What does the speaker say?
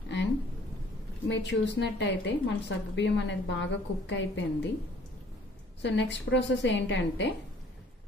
And మీరు చూసినట్టయితే మన సగ్గుబియ్యం అనేది బాగా కుక్ అయిపోయింది. So next process ఏంటంటే,